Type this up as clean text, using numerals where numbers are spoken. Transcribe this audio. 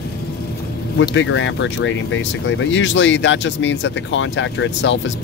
With bigger amperage rating, basically. But usually that just means that the contactor itself is